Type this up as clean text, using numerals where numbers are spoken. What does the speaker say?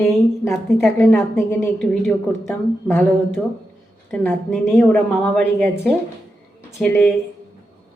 নেই, নাতনি থাকলে নাতনিকে নিয়ে একটু ভিডিও করতাম, ভালো হতো। তো নাতনি নেই, ওরা মামা বাড়ি গেছে, ছেলে।